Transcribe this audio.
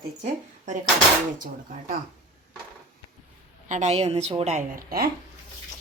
കത്തിച്ച് ഒരു കടായി വെച്ച് കൊടുക്കാം കേട്ടോ. കടായി ഒന്ന് ചൂടായി വരട്ടെ.